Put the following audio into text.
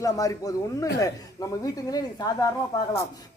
மாறி போகுது. ஒண்ணும் இல்லை, நம்ம வீட்டுங்களே நீங்க சாதாரணமா பார்க்கலாம்.